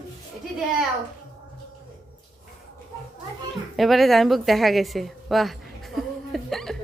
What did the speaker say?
এটি দাও। এবারে জামাইবুক দেখা গেছে, বাহ।